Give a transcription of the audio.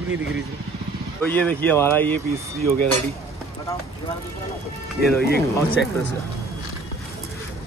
नहीं दिख रही थी। तो ये देखिए हमारा ये पीस भी हो गया रेडी। ये लो, ये चेक करो इसका।